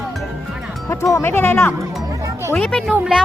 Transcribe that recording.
พอโถไม่เป็นไรหรอก อุ้ยเป็นหนุ่มแล้ว